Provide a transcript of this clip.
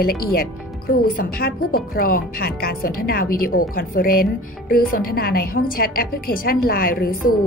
ละเอียด ครูสัมภาษณ์ผู้ปกครองผ่านการสนทนาวิดีโอคอนเฟอเรนซ์หรือสนทนาในห้องแชทแอปพลิเคชัน LINE หรือ Zoom